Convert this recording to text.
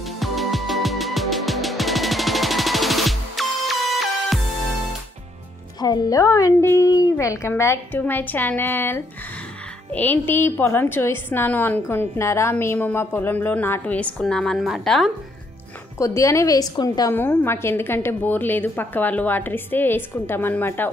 Hello అండి, welcome back to my channel. ఏంటి పొలం చూపిస్తున్నాను అనుకుంటున్నారా? మేము మా పొలంలో నాటు వేసుకున్నాం అన్నమాట. కొద్దిగానే వేసుకుంటాము, మాకు ఎందుకంటే బోర్ లేదు, పక్క వాళ్ళు వాటర్ ఇస్తే వేసుకుంటాం అనమాట.